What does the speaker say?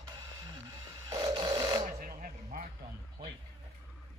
I'm surprised they don't have it marked on the plate.